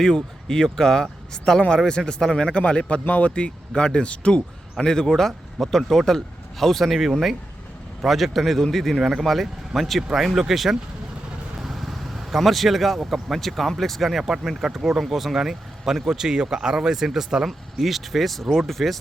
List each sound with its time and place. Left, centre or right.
0.0 s speech: centre
11.6 s vehicle: centre
13.1 s speech: centre